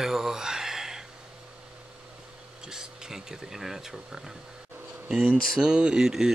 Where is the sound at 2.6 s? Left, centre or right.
Centre.